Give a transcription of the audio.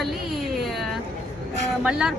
ಅಲ್ಲಿ ಮಲ್ಲಾರ್.